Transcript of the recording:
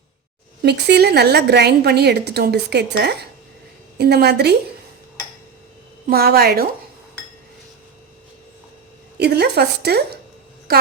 மிக்சியில் நல்லா கிரைண்ட் பண்ணி எடுத்துட்டோம் பிஸ்கெட்ஸை. இந்த மாதிரி மாவாயிடும். இதில் ஃபஸ்ட்டு